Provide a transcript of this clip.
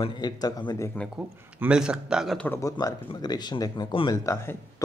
8 तक हमें देखने को मिल सकता है, अगर थोड़ा बहुत मार्केट में रिएक्शन देखने को मिलता है। तो।